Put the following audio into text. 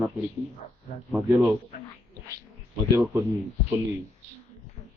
అయినప్పటికీ మధ్యలో కొన్ని కొన్ని.